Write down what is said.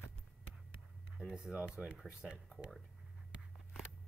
And this is also in percent chord.